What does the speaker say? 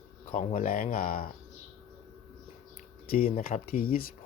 ของหัวแรง จีนนะครับที่